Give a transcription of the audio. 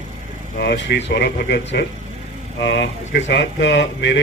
श्री सौरभ भगत sir. इसके साथ मेरे।